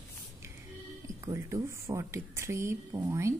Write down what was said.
Equal to 43.